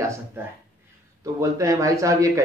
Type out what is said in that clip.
आ सकता है। तो बोलते हैं भाई साहब ये।